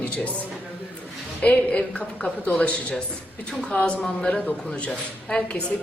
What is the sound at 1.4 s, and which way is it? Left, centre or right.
A man's voice, left.